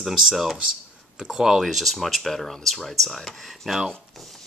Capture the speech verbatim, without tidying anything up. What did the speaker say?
Themselves, the quality is just much better on this right side. Now,